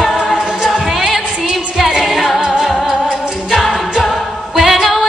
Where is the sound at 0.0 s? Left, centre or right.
Centre.